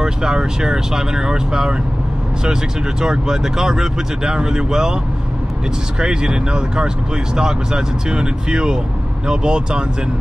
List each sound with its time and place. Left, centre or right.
0.0 s speech: centre
3.0 s speech: centre
5.9 s speech: centre